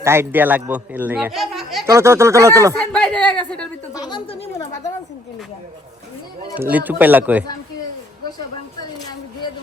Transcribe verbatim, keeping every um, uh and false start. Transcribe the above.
Tight দেয়া লাগবো এর লেগে। চলো চলো চলো চলো চলো। বাইরে হয়ে গেছে এটার ভিতর। বাদাম তো নিবো না, বাদাম আনছেন কি লিগা? লিচু পাইলা কই?